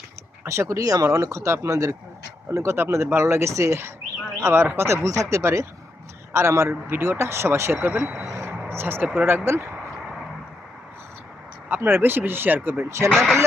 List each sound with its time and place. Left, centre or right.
0.4 s speech: right
5.0 s speech: right
7.9 s speech: right
8.4 s vehicle: right
8.7 s speech: right
11.8 s speech: right